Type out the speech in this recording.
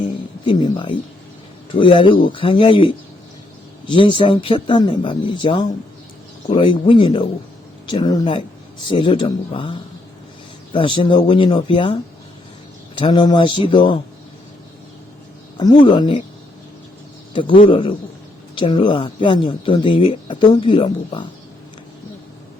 သိမြင်ပါ၏။ထိုအရာတို့ကိုခံရ၍ရင်ဆိုင်ဖြတ်သန်းနိုင်ပါမည်အကြောင်းကိုယ်တော်၏ဝိညာဉ်တော်ကိုကျွန်တော်တို့၌စေလွှတ်တော်မူပါ။သန့်ရှင်းသောဝိညာဉ်တော်ဘုရားအထံတော်မှာရှိသောအမှုတော်နှင့်တန်ခိုးတော်တို့ကိုကျွန်တော်တို့အားပြညွှန်သွန်သင်၍အသုံးပြုတော်မူပါ။